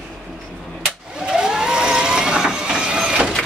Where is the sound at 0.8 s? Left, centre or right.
Centre.